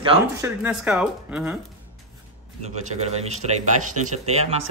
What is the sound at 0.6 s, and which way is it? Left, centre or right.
Speech, centre.